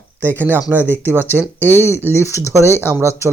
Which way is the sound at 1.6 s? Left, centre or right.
Left.